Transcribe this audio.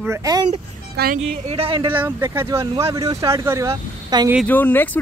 And. କାହିଁକି ଏଇଟା and ହେଲା, ଦେଖାଯିବ ନୂଆ ଭିଡ଼ିଓ ଷ୍ଟାର୍ଟ କରିବା। କାହିଁକି ଯେଉଁ ନେକ୍ସଟ।